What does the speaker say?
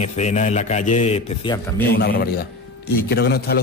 Escena en la calle especial también. Es una barbaridad. Y creo que no está en los